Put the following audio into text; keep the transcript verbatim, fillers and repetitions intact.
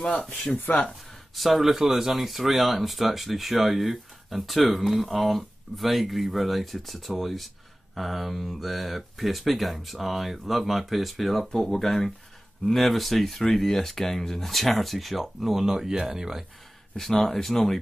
Much. In fact, so little there's only three items to actually show you, and two of them aren't vaguely related to toys. Um, they're P S P games. I love my P S P, I love portable gaming. Never see three D S games in a charity shop, no, not yet anyway. It's not. It's normally